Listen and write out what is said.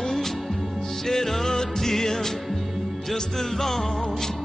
Shed a tear just as long.